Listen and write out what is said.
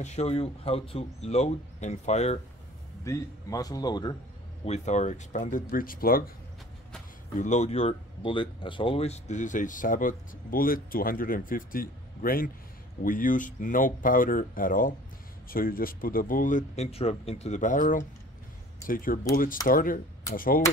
Show you how to load and fire the muzzle loader with our expanded breech plug. You load your bullet as always. This is a Sabot bullet, 250 grain. We use no powder at all. So you just put the bullet into the barrel, take your bullet starter as always.